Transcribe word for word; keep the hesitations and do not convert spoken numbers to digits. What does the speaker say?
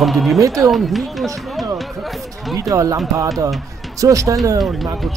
Kommt in die Mitte und Nico Schröder köpft wieder Lamparter zur Stelle und Marco